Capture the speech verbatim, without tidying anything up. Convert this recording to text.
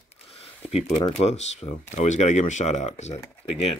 to people that aren't close. So I always gotta give them a shout out because, again,